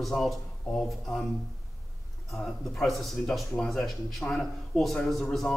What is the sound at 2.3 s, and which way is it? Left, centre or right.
Speech, centre.